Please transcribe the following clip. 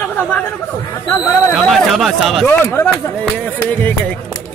शाबास शाबास शाबास. दोन. एक एक एक.